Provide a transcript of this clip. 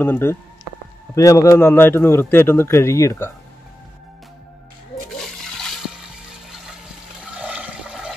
അപ്പോൾ നമുക്കത് നന്നായിട്ടൊന്ന് വൃത്തിയായിട്ടൊന്ന് കഴുകിയെടുക്കാം.